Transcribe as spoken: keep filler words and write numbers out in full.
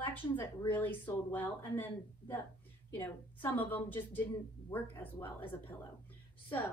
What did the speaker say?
Collections that really sold well, and then the, you know, some of them just didn't work as well as a pillow. So.